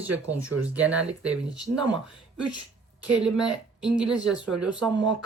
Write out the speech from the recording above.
Konuşuyoruz genellikle evin içinde ama 3 kelime İngilizce söylüyorsam muhakkak.